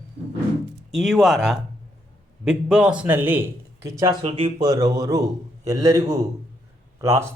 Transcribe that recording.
ಈ ವಾರ ಬಿಗ್ ಬಾಸ್ನಲ್ಲಿ ಕಿಚ್ಚ ಸುದೀಪ್ ರವರು ಎಲ್ಲರಿಗೂ ಕ್ಲಾಸ್.